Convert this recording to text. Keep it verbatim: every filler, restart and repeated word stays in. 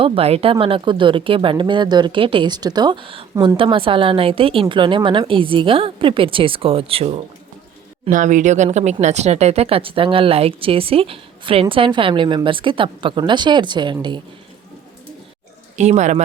బయట మనకు దొరికే బండి మీద దొరికే టేస్ట్తో ముంత మసాలానైతే ఇంట్లోనే మనం ఈజీగా ప్రిపేర్ చేసుకోవచ్చు. నా వీడియో కనుక మీకు నచ్చినట్టయితే ఖచ్చితంగా లైక్ చేసి friends and family మెంబర్స్కి తప్పకుండా షేర్ చేయండి. ఈ మరమ.